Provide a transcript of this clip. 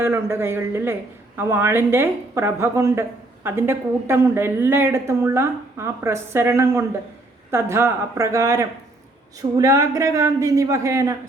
ുണ്ട് കൈകളിലല്ലേ? ആ വാളിന്റെ പ്രഭ കൊണ്ട്, അതിന്റെ കൂട്ടം കൊണ്ട്, എല്ലായിടത്തുമുള്ള ആ പ്രസരണം കൊണ്ട്, തഥാ അപ്രകാരം, ശൂലാഗ്രകാന്തി നിവഹേന.